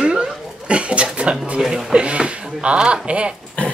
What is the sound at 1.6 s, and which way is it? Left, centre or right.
Speech, centre.